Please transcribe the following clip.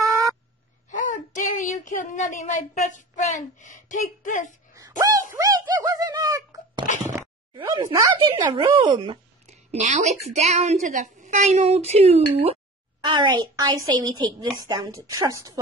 How dare you kill Nutty, my best friend? Take this. Wait, wait, it wasn't our... Room's not in the room. Now it's down to the final two. All right, I say we take this down to Trust.